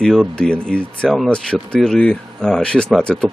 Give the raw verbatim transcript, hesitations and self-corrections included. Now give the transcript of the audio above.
і один. І ця у нас чотири, ага, шістнадцять. Тобто